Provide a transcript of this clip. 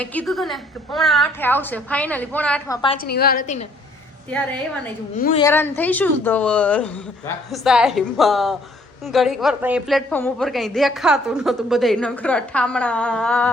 મેં કીધું હતું ને કે 7:45 આવશે. ફાઇનલી 7:45માં 5ની વાર હતી ને ત્યારે આવ્યા ને. હું હેરાન થઈશું તો સાહેબ, ઘડીક વાર તો એ પ્લેટફોર્મ ઉપર કઈ દેખાતું નહોતું, બધા નખરા ઠામણા.